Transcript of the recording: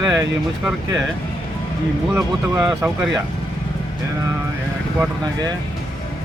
ಈ ಮುಷ್ಕರಕ್ಕೆ ಈ ಮೂಲಭೂತ ಸೌಕರ್ಯ ಏನು ಹೆಡ್ ಕ್ವಾರ್ಟರ್ನಾಗೆ.